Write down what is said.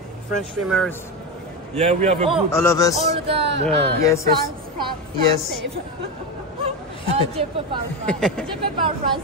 French streamers. Yeah, we have a group. All of us. All the Yes. Je peux parler français.